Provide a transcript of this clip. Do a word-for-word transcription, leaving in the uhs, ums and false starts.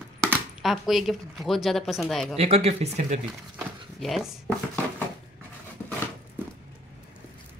आपको ये गिफ्ट बहुत ज़्यादा पसंद आएगा। एक और गिफ्ट इसके अंदर भी। यस।